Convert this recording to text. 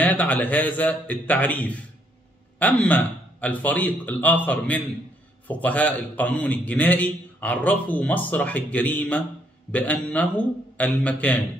على هذا التعريف. أما الفريق الآخر من فقهاء القانون الجنائي عرفوا مسرح الجريمة بأنه المكان.